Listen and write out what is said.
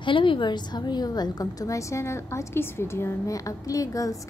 Hello viewers, how are you? Welcome to my channel. आज की इस वीडियो में आपके लिए गर्ल्स।